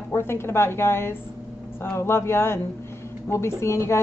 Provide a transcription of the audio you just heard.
We're thinking about you guys. So love ya, and we'll be seeing you guys.